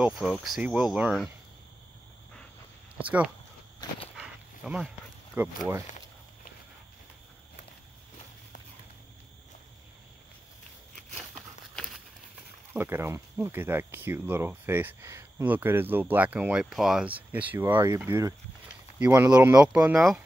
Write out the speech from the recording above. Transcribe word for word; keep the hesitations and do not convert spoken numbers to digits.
Folks, he will learn. Let's go. Come on. Good boy. Look at him. Look at that cute little face. Look at his little black and white paws. Yes, you are. You're beautiful. You want a little milk bone now?